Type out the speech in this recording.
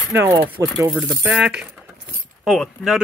Now I'll flip it over to the back. Oh, now to